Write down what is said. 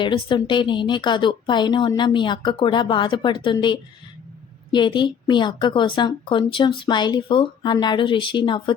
ఏడుస్తుంటే నేనే కాదు, పైన ఉన్న మీ అక్క కూడా బాధపడుతుంది. ఏది మీ అక్క కోసం కొంచెం స్మైల్ ఇవ్వు అన్నాడు రిషి నవ్వు.